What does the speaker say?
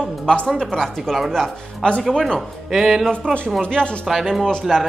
Bastante práctico, la verdad. Así que bueno, en los próximos días os traeremos la